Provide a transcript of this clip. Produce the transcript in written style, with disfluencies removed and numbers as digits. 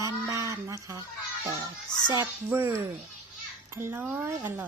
บ้านๆนะคะ แต่แซ่บเวอร์ อร่อยอร่อย